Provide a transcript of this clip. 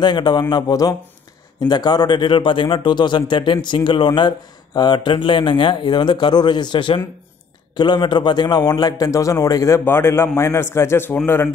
எங்கிட்ட வாங்கினா போதும். இந்த காரோட டீட்டெயில் பார்த்தீங்கன்னா 2013 single owner trend லைனுங்க. இது வந்து கரூர் ரெஜிஸ்ட்ரேஷன். கிலோமீட்டர் பார்த்தீங்கன்னா 1,10,000 ஓடிக்குது. பாடியெல்லாம் மைனர் ஸ்க்ராச்சஸ் 1 2.